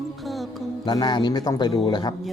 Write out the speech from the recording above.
ด้านหน้านี้ไม่ต้องไปดูเลยครับ